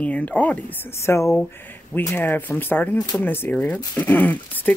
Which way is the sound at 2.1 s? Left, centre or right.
Left.